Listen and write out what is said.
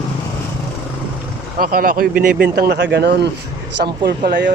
Akala ko yung binibintang nakaganon. Sampul pala yun.